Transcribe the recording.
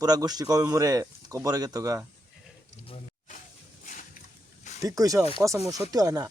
পুরা গোষ্ঠী কবে মরে কবরে গেত গা। ঠিক কইছ, কসম সত্যি হয় না।